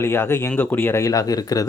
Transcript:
வழியாக இயங்கக்கூடிய ரயிலாக இருக்கிறது.